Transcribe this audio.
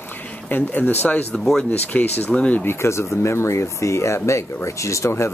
And the size of the board in this case is limited because of the memory of the Atmega, right? You just don't have